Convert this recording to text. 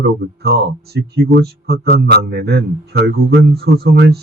로부터 지키고 싶었던 막내는 결국은 소송을.